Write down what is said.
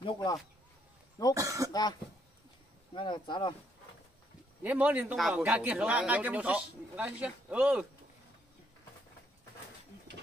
Nhúc là nhúc ra ngay là giá rồi. Nè món liền tông vào gà kia rồi, gà kia. Ừ.